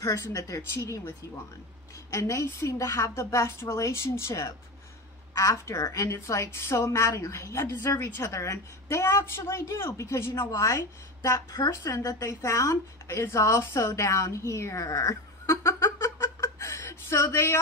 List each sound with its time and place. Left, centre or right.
0.0 s a woman's voice: left
10.5 s a woman's voice: left
11.2 s a woman's voice: left
11.7 s a woman's voice: left